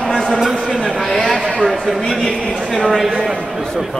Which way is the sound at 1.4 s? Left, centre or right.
Centre.